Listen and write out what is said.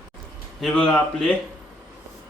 हे बघा आपले.